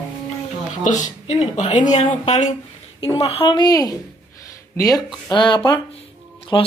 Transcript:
Terus ini, wah ini yang paling ini mahal nih. Dia apa?